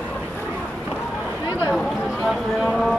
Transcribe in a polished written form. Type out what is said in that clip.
저희가.